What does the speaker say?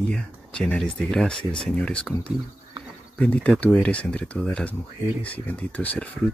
Llena eres de gracia, el Señor es contigo. Bendita tú eres entre todas las mujeres y bendito es el fruto.